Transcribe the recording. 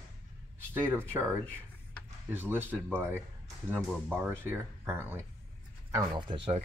State of charge is listed by the number of bars here, apparently. I don't know if that's accurate.